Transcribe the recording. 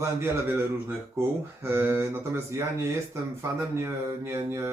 Wiele, wiele różnych kół, natomiast ja nie jestem fanem, nie.